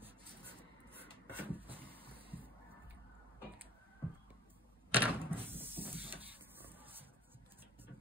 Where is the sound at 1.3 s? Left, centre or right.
Centre.